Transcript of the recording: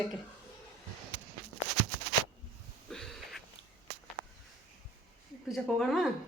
ಪಿಜ್ಜಾಕ್ಕೆ ಹೋಗೋಣ.